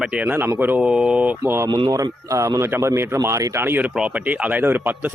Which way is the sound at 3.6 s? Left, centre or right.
Right.